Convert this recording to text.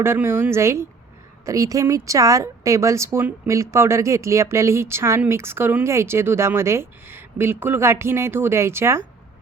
मिळून जाईल. तर इथे मी 4 tablespoon milk powder घेतली. आपल्याला ही छान मिक्स करून घ्यायची दुधामध्ये, बिलकुल गाठी नाही होऊ द्यायच्या.